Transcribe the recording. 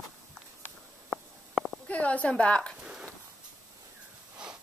Okay guys, I'm back.